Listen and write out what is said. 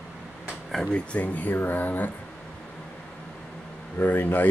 Everything here on it. Very nice.